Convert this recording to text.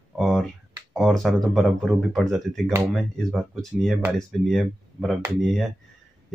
और सालों तो बर्फ़ बर्फ भी पड़ जाती थी गांव में, इस बार कुछ नहीं है, बारिश भी नहीं है, बर्फ़ भी नहीं है।